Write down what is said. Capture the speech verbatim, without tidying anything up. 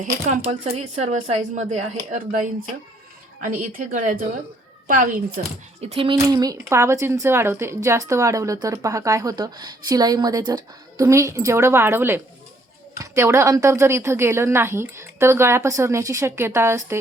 हे कंपल्सरी सर्व साईजमध्ये आहे, अर्धा इंच आणि इथे गळ्याजवळ पाव इंच. इथे मी नेहमी पावच इंच वाढवते. जास्त वाढवलं तर पहा काय होतं, शिलाईमध्ये जर तुम्ही जेवढं वाढवले तेवढं अंतर जर इथं गेलं नाही तर गळा पसरण्याची शक्यता असते.